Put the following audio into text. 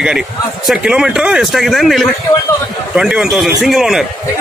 ಗಾಡಿ. Sir, kilometre ಎಷ್ಟಾಗಿದೆ ಅಂತ ಹೇಳಿ? 21,000, single owner.